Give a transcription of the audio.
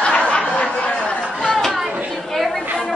What I do everything.